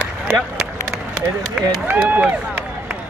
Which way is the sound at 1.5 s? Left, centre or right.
Right.